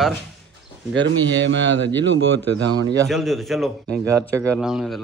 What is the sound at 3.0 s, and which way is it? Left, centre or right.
Speech, centre.